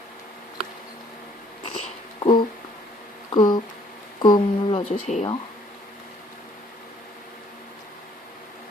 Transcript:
꾹, 꾹, 꾹 눌러주세요.